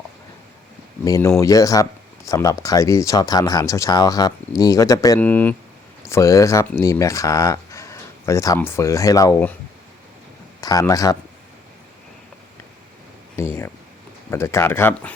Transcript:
เมนูเยอะครับสำหรับใครที่ชอบทานอาหารเช้าๆครับ นี่ก็จะเป็นเฝอครับ นี่แม่ค้า ก็จะทำเฝอให้เรา ทานนะครับ นี่ครับ บรรยากาศครับ